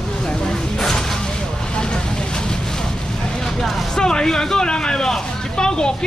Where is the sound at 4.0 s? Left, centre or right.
Centre.